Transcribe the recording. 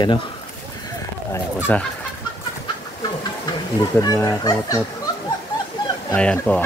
Ano? Ayan po sa likod mga kamotmot. Ayan po.